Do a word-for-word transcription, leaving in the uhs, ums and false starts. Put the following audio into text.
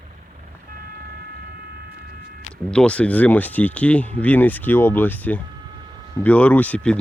Досить зимостійкий в Вінницькій області. В Білорусі під.